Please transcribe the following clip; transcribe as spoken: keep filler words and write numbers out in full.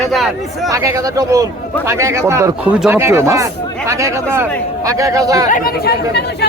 পদ্মার খুবই জনপ্রিয় মাছ।